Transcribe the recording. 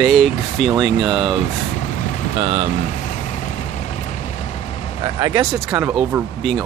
Vague feeling of, I guess it's kind of being